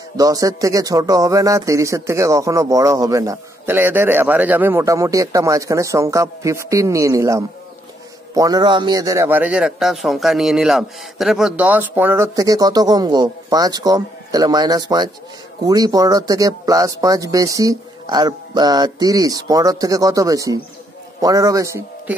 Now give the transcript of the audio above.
10-এর থেকে ছোট হবে না, 30-এর থেকে কখনো বড় হবে না। তাহলে এদের অ্যাভারেজ আমি মোটামুটি একটা মাঝখানের সংখ্যা 15 নিয়ে নিলাম, 15 আমি এদের অ্যাভারেজের একটা সংখ্যা নিয়ে নিলাম। তাহলে এরপর 10 15-র থেকে কত কম গো? 5 কম, তাহলে -5। 20 15-র থেকে +5 বেশি, আর 30 15-র থেকে কত বেশি? 15 বেশি, ঠিক।